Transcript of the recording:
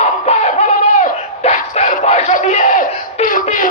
পায়ে ফেলানো ট্যাক্সের পয়সা দিয়ে তিল তিল।